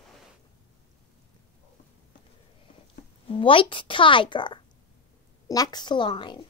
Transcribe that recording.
White tiger. Next line.